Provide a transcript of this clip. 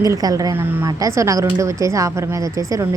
Single colour అనమాట. So నాకు రెండు వచ్చేసి ఆఫర్ మీద వచ్చేసి రెండు.